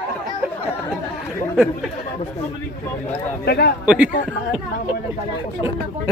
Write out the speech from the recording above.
Teka, Uy. Mga walang galang po sa.